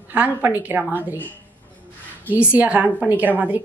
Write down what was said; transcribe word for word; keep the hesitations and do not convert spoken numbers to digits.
Hang பண்ணிக்கிற மாதிரி, ஈஸியாக ஹேங் பண்ணிக்கிற மாதிரி.